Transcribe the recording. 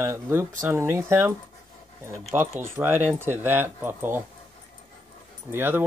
It loops underneath him, and it buckles right into that buckle. The other